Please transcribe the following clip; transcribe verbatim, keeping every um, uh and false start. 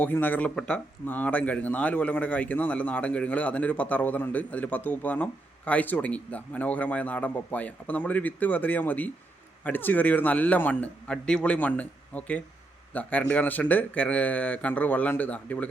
മോഹിൻ നഗറിൽപ്പെട്ട നാടൻ കിഴങ്ങ്, നാല് കൊല്ലം കൂടെ കായ്ക്കുന്ന നല്ല നാടൻ കിഴങ്ങുകൾ. അതിനൊരു പത്തറുപതെണ്ണം ഉണ്ട്. അതിൽ പത്ത് മുപ്പതെണ്ണം കായ്ച്ചു തുടങ്ങി. ഇതാ മനോഹരമായ നാടൻ പപ്പായ. അപ്പോൾ നമ്മളൊരു വിത്ത് വെതറിയാൽ മതി, അടിച്ചു കയറിയ ഒരു നല്ല മണ്ണ്, അടിപൊളി മണ്ണ്. ഓക്കെ, ഇതാ കറണ്ട് കണക്ഷൻ ഉണ്ട്, കിണർ വെള്ളമുണ്ട്. ഇതാ അടിപൊളി.